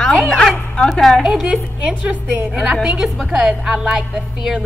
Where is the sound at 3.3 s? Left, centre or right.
Centre.